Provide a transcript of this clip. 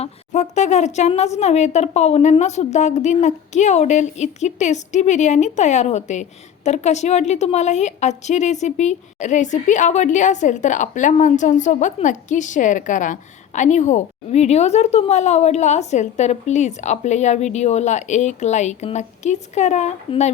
फक्त घरच्यांनाच नव्हे तर पाहुण्यांना सुद्धा अगदी नक्की आवडेल इतकी टेस्टी बिर्याणी तयार होते. तर कशी वाटली तुम्हाला ही आजची रेसिपी? रेसिपी आवडली असेल तर आपल्या माणसांसोबत नक्की शेअर करा. आणि हो, व्हिडिओ जर तुम्हाला आवडला असेल तर प्लीज आपल्या या व्हिडिओला एक लाईक नक्कीच करा. नवीन.